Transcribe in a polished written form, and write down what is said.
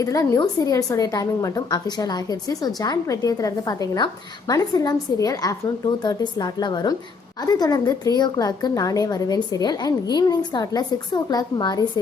இதில் new சீரியல்ஸோடைய timing மட்டும் official ஆகிடுச்சு. ஸோ ஜான் 20 இருந்து பார்த்தீங்கன்னா மனசெல்லாம் சீரியல் ஆஃப்டர்நூன் 2:30 ஸ்லாட்ல வரும். அதை தொடர்ந்து 3 ஓ கிளாக்கு நானே வருவேன் serial and evening ஸ்லாட்ல 6 O clock மாரி.